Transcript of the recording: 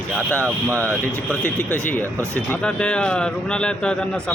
आता त्यांची परिस्थिती कशी आहे, परिस्थिती? आता ते रुग्णालयात त्यांना.